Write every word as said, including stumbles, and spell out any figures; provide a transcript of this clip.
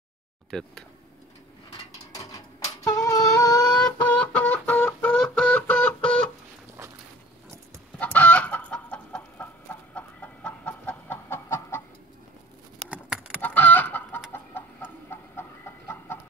Tête.